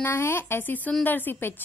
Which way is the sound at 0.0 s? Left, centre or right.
Left.